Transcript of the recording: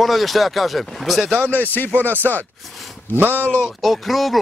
Ponavljaj šta ja kažem. 17,5 na sat. Malo okruglo.